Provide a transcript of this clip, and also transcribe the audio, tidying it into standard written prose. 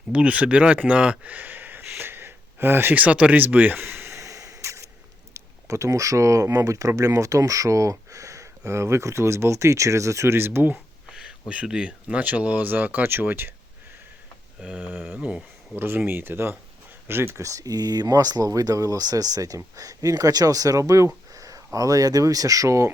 Буду собирать на фіксатор різьби. Потому що, мабуть, проблема в тому, що викрутились болти, через оцю різьбу ось сюди почало закачувати, ну, розумієте, да? Жидкость. І масло видавило все з цим. Він качав, все робив, але я дивився, що.